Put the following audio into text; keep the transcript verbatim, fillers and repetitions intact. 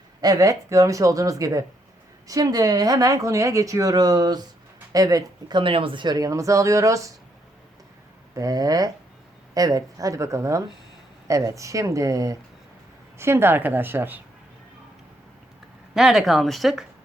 Evet, görmüş olduğunuz gibi. Şimdi hemen konuya geçiyoruz. Evet, kameramızı şöyle yanımıza alıyoruz. Ve evet, hadi bakalım. Evet, şimdi şimdi arkadaşlar. Nerede kalmıştık?